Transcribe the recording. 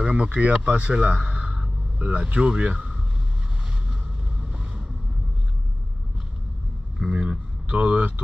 Esperemos que ya pase la lluvia. Miren, todo esto.